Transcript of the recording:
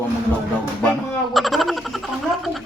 Magdaog-daog ba? Kay mga way gamit, ipanglabog.